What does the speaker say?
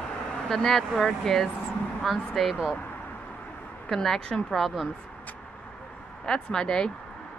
The network is unstable. Connection problems. That's my day.